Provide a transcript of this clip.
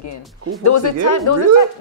Again. Cool There was a time. There was a time.